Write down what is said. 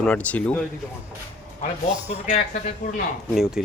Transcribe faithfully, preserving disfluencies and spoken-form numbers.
ঝিলু। আরে বক্স তোকে একসাথে করো না। নিউ।